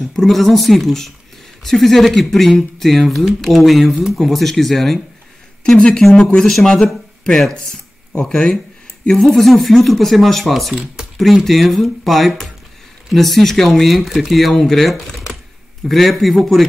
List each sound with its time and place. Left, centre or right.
0.0 s speech: centre
5.6 s speech: centre
8.3 s speech: centre